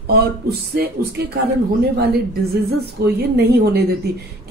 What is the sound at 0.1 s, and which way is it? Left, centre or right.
Speech, right.